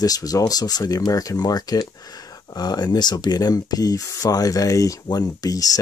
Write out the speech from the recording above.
This was also for the American market, and this will be an MP5A 1B7.